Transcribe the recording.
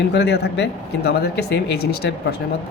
করে দেওয়া থাকবে, কিন্তু আমাদেরকে সেম এই জিনিসটা প্রশ্নের মধ্যে।